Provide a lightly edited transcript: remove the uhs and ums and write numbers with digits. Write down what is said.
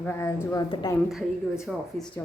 જુઓ તો ટાઈમ થઈ ગયો છે ઓફિસ જવાનો.